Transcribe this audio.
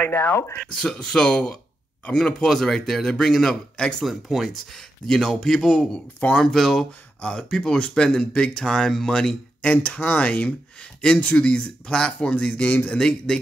Now. So I'm going to pause it right there. They're bringing up excellent points. You know, people, Farmville, people are spending big time money and time into these platforms, these games, and they